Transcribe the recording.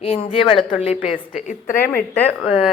ഇഞ്ചി വെളുത്തുള്ളി പേസ്റ്റ് ഇത്രയും ഇട്ട്.